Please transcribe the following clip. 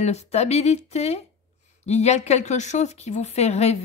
Stabilité. Il y a quelque chose qui vous fait rêver.